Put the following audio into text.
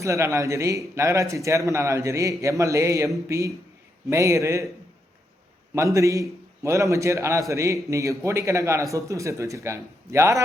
ஆனாலும் சரி, நகராட்சி சேர்மன் ஆனாலும் சரி, MLA, MP, mayor, மந்திரி, முதலமைச்சர் ஆனால் சரி, நீங்கள் கோடிக்கணக்கான சொத்து சேர்த்து வச்சுருக்காங்க. யாரால?